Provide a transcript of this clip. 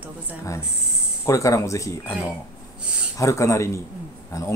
とうございます。これからもぜひ、はるかなりに、音